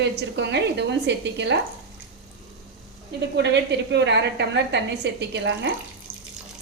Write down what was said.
வச்சுருக்கோங்க, இதுவும் சேர்த்திக்கலாம். இது கூடவே திருப்பி ஒரு அரை டம்ளர் தண்ணி சேர்த்திக்கலாங்க.